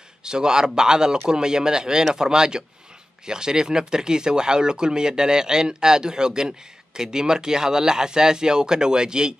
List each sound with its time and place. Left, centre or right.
0.2 s speech: right